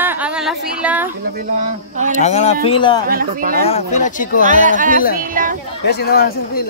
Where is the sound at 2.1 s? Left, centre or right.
Left.